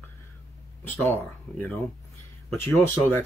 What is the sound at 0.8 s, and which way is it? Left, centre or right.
Speech, centre.